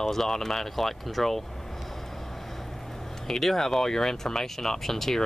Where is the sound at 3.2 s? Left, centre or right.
Centre.